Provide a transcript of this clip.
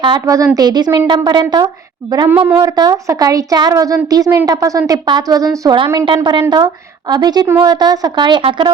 8 वाजून 33 मिनिटांपर्यंत. ब्रह्ममुहूर्त सकाळी 4 वाजून 30 मिनिटांपासून ते 5 वाजून 16 मिनिटांपर्यंत. अभिजित मुहूर्त सकाळी 11.